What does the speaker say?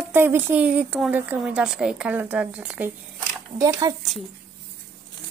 তাই বেশি তোমাদেরকে আমি আজকে এই খেলাটা আজকে দেখাচ্ছি।